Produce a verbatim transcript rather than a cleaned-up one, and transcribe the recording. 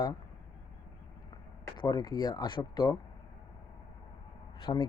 পরকীয়া আসক্ত স্বামী।